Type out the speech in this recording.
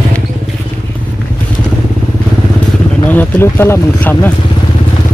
Nó nhớ tới lúc ta làm mình khám nè.